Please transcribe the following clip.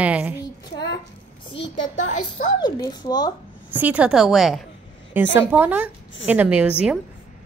Sea turtle, I saw it before. Sea turtle where? In Semporna? In a museum?